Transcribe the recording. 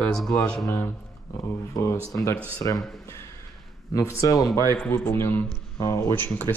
Сглаженная в стандарте SRAM. Но в целом байк выполнен очень красиво.